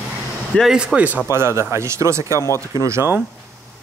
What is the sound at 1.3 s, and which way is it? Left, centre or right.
Speech, right.